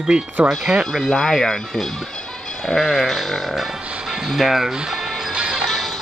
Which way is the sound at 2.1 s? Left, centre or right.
Centre.